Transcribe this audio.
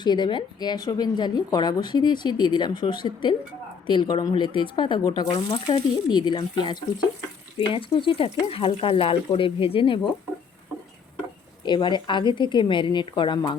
বসিয়ে দেবেন। Gas oven জ্বালিয়ে কড়া বসিয়ে দিয়েছি, দিয়ে দিলাম সর্ষের তেল। তেল গরম হলে তেজপাতা, গোটা গরম মশলা দিয়ে দিয়ে দিলাম পেঁয়াজ কুচি। পেঁয়াজ কুচিটাকে হালকা লাল করে ভেজে নেব। এবারে আগে থেকে ম্যারিনেট করা মাংস।